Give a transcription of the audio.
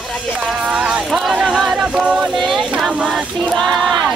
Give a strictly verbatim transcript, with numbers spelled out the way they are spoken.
હર હર ભોલે નમઃ શિવાય.